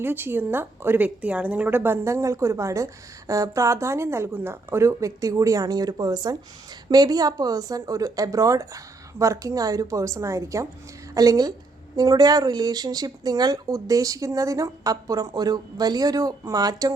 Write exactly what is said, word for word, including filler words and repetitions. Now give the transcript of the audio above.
ചെയ്യുന്ന ഒരു വ്യക്തിയാണ്. നിങ്ങളുടെ ബന്ധങ്ങൾക്ക് ഒരുപാട് പ്രാധാന്യം നൽകുന്ന ഒരു വ്യക്തി കൂടിയാണ് ഈ ഒരു person. May be ആ പേഴ്സൺ ഒരു എബ്രോഡ് വർക്കിംഗ് ആയൊരു പേഴ്സൺ ആയിരിക്കാം. അല്ലെങ്കിൽ നിങ്ങളുടെ ആ റിലേഷൻഷിപ്പ് നിങ്ങൾ ഉദ്ദേശിക്കുന്നതിനും അപ്പുറം ഒരു വലിയൊരു മാറ്റം.